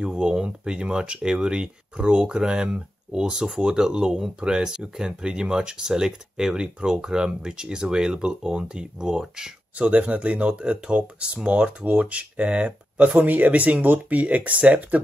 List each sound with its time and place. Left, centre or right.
0.0 s speech: centre
9.8 s speech: right